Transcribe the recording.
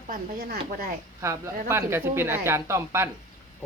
ปั้นพญานาคบ่ได้ ครับแล้วปั้นก็จะเป็นอาจารย์ต้อมปั้น